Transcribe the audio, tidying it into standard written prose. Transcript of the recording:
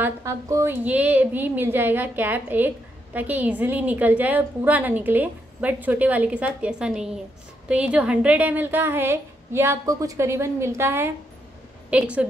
आपको ये भी मिल जाएगा कैप एक, ताकि इजीली निकल जाए और पूरा ना निकले, बट छोटे वाले के साथ ऐसा नहीं है। तो ये जो 100 ml का है ये आपको कुछ करीबन मिलता है 120।